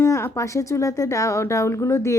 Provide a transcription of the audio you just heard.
পাশে চুলাতে ডাউলগুলো দিয়ে।